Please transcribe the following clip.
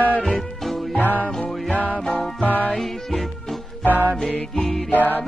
Jamu, jamu, paisieddu, ca me ghiri a.